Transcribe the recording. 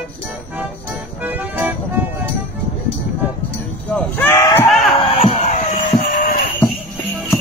Go.